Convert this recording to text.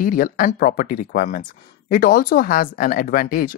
Material and property requirements. It also has an advantage.